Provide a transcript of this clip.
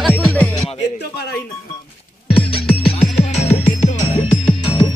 পারাই না।